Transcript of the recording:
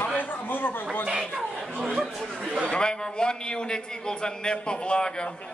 I'm over by 1 unit. Remember, 1 unit equals a nip of lager.